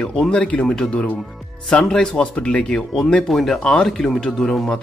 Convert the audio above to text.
1.5 kilometre ദൂരവും sunrise ഹോസ്പിറ്റലിലേക്ക് 1.6 kilometre ദൂരവും മാത്രം.